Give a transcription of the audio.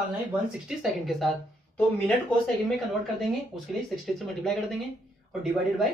है 160 सेकंड के साथ। तो मिनट को सेकंड में कन्वर्ट कर देंगे, उसके लिए 60 से मल्टीप्लाई कर देंगे और डिवाइडेड बाय।